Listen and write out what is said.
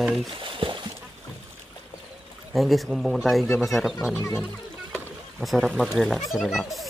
Guys. Ayan guys, kung pumunta tayo dyan, masarap ano dyan. Masarap mag-relax, relax.